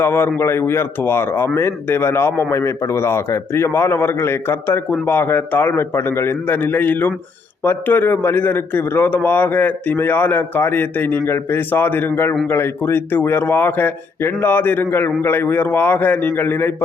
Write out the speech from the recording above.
அவர் உங்களை உயர்த்துவார். ஆமேன். தேவ நாமம் மகிமைப்படுவதாக. பிரியமானவர்களே, கர்த்தருக்கு முன்பாக தாழ்மைப்படுங்கள். எந்த நிலையிலும் மற்றொரு மனிதனுக்கு விரோதமாக தீமையான காரியத்தை நீங்கள் பேசாதிருங்கள். உங்களை குறித்து உயர்வாக எண்ணாதிருங்கள். உங்களை உயர்வாக நீங்கள் நினைப்ப.